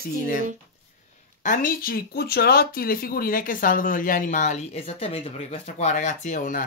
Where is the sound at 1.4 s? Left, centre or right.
Left.